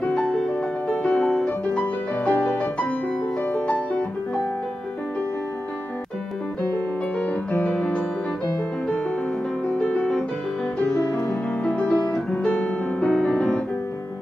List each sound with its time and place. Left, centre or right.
0.0 s music: centre
7.2 s music: left
9.7 s music: centre